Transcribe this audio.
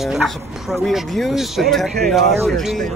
We have used the technology.